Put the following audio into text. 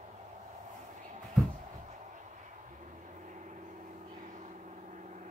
(no speech)